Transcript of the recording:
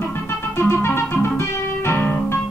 (no speech)